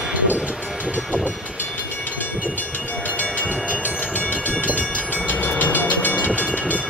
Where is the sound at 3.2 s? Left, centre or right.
Left.